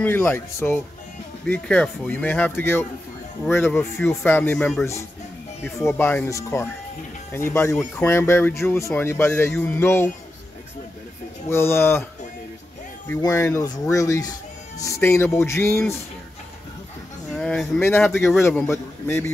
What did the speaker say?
Light, so be careful. You may have to get rid of a few family members before buying this car. Anybody with cranberry juice or anybody that you know will be wearing those really stainable jeans, you may not have to get rid of them, but maybe